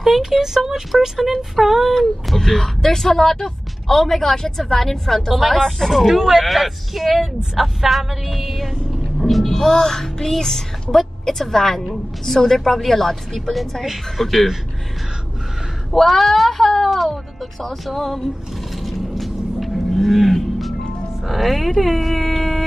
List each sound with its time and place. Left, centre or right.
0.0 s speech: centre
2.3 s speech: centre
6.0 s speech: centre
9.5 s speech: centre
15.9 s speech: centre
17.1 s speech: centre
18.8 s cattle: centre
21.3 s speech: centre